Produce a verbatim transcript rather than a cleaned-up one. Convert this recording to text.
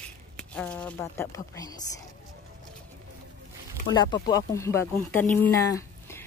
Uh, bata pa, friends. Wala pa po akong bagong tanim na.